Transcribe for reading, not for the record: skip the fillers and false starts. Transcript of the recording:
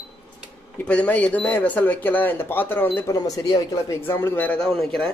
இப்போ இது மாதிரி எதுவுமே வெசல் வைக்கல, இந்த பாத்திரம் வந்து இப்போ நம்ம சரியாக வைக்கல. இப்போ எக்ஸாம்பிளுக்கு வேறு ஏதாவது ஒன்று வைக்கிறேன்.